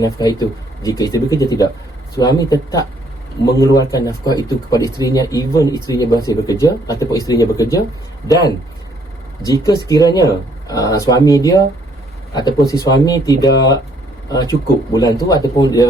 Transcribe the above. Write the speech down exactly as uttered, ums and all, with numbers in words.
Nafkah itu jika isteri bekerja. Tidak. Suami tetap mengeluarkan nafkah itu kepada isterinya, even isterinya masih bekerja ataupun isterinya bekerja. Dan jika sekiranya uh, suami dia ataupun si suami tidak uh, cukup bulan tu ataupun dia.